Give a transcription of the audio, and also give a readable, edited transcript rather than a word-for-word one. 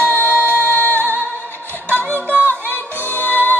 爱甲会惊。